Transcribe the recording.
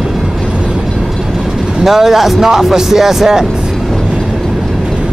No, that's not for CSX.